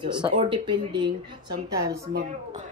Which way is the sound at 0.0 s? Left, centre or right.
Centre.